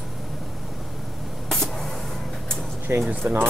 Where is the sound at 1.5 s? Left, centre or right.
Centre.